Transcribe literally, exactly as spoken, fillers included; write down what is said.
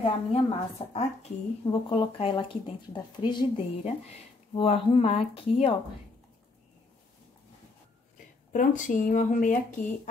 Pegar a minha massa aqui, vou colocar ela aqui dentro da frigideira, vou arrumar aqui, ó. Prontinho, arrumei aqui.